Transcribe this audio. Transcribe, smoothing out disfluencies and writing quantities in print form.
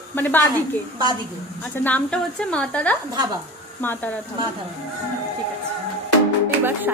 মানে বাঁদিকে। বাঁদিকে। আচ্ছা, নামটা হচ্ছে মা তারা ধাবা। মা তারা ধাবা। মা তারা। ঠিক আছে। এবার।